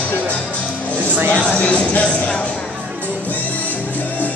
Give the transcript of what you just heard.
Mayan.